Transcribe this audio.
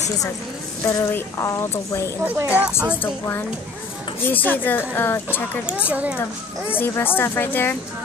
She's like literally all the way in the back. She's the one. Do you see the checkered, the zebra stuff right there?